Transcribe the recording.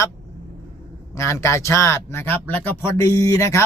งานกาชาดนะครับ แล้วก็พอดีนะครับ